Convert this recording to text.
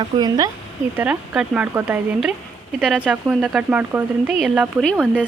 ಚಾಕುವಿಂದ ಈ ಥರ ಕಟ್ ಮಾಡ್ಕೋತಾ ಇದ್ದೀನಿ ರೀ. ಈ ಥರ ಚಾಕುವಿಂದ ಕಟ್ ಮಾಡ್ಕೊಳ್ಳೋದ್ರಿಂದ ಎಲ್ಲ ಪೂರಿ ಒಂದೇ.